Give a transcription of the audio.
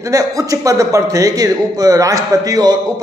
इतने उच्च पद पर थे कि उप राष्ट्रपति और उप।